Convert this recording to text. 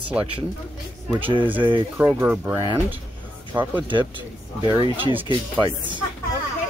Selection, which is a Kroger brand, chocolate dipped berry cheesecake bites.